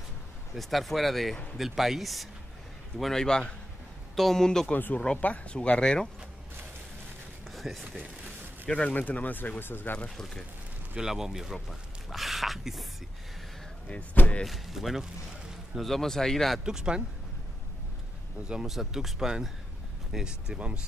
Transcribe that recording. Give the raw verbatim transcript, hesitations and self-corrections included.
De estar fuera de, del país. Y bueno, ahí va todo mundo con su ropa, su garrero. Este, yo realmente nada más traigo estas garras porque yo lavo mi ropa. Ay, sí. Este, y bueno, nos vamos a ir a Tuxpan. Nos vamos a Tuxpan. Este, vamos.